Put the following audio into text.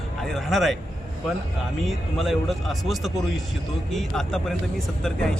आणि राहणार आहे. पण आम्ही तुम्हाला एवढंच आश्वस्त करू इच्छितो की आतापर्यंत मी 70 ते 80.